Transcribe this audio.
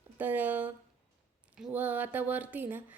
तर आता वरती ना.